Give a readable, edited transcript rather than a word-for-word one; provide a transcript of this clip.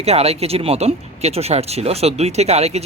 2.5 কেজির মতন কেঁচো সার ছিল। সো 2 থেকে 2.5 কেজি।